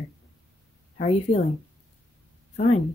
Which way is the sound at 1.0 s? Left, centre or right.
Left.